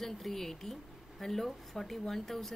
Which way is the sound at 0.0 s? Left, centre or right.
Centre.